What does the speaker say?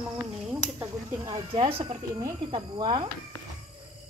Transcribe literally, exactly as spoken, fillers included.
Menguning, kita gunting aja seperti ini, kita buang.